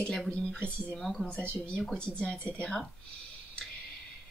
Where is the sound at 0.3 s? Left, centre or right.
Left.